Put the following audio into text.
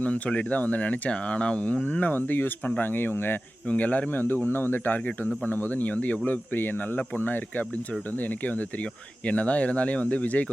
சொல்லிட்டு தான் வந்து நினச்சேன். ஆனால் உன்னை வந்து யூஸ் பண்ணுறாங்க இவங்க. இவங்க எல்லாருமே வந்து உன்னை வந்து டார்கெட் வந்து பண்ணும்போது நீ வந்து எவ்வளோ பெரிய நல்ல பொண்ணாக இருக்க அப்படின்னு சொல்லிட்டு வந்து எனக்கே வந்து தெரியும். என்ன தான் இருந்தாலும் வந்து விஜய்க்கு.